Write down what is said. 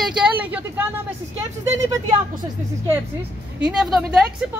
Και έλεγε ότι κάναμε συσκέψεις, δεν είπε τι άκουσε στις συσκέψεις. Είναι 76.